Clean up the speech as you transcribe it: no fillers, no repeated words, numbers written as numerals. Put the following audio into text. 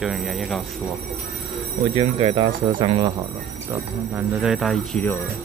就人家也告诉我，我今天改搭车32好了，懒得再搭176了。